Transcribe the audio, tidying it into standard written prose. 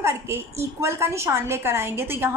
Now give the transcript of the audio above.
करके इक्वल का निशान लेकर आएंगे तो यहाँ।